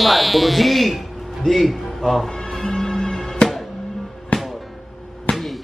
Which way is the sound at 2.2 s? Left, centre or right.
Centre.